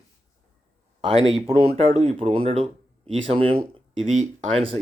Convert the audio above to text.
ఆయన ఇప్పుడు ఉంటాడు, ఇప్పుడు ఉండడు. ఈ సమయం ఇది ఆయన.